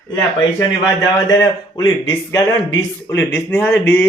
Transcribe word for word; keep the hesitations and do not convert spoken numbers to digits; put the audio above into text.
એટલે આ પૈસાની વાત જવા દે ને, ઓલી ડીશ ગાડે ને ડીશ, ઓલી ડીશ ની હાથે.